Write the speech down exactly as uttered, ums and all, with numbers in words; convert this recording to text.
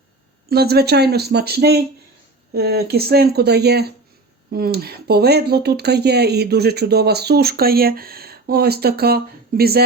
Надзвичайно смачний, кислинку дає, повидло тут є, і дуже чудова сушка є. Ось така бізе.